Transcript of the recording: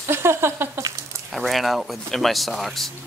I ran out in my socks.